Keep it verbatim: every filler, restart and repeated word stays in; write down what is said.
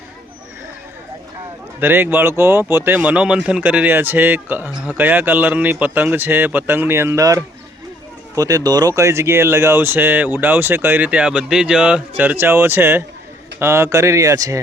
દરેક બાળકો પોતે મનોમંથન કરી રહ્યા છે, ક- કયા કલરની પતંગ છે, પતંગની અંદર પોતે દોરો કઈ જગ્યાએ લગાવશે, ઉડાવશે કઈ રીતે, આ બધી જ ચર્ચાઓ છે અ, કરી રહ્યા છે.